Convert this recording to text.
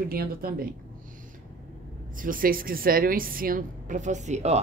Lindo também. Se vocês quiserem, eu ensino para fazer. Ó.